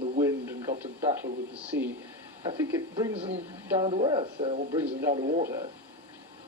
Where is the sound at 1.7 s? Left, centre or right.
Centre; by 5.5 s right.